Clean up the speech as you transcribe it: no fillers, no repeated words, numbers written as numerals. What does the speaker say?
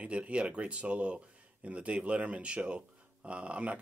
He had a great solo in the Dave Letterman show. I'm not